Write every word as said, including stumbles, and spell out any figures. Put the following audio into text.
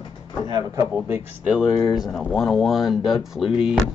Did have a couple of big Stillers and a one oh one Doug Flutie.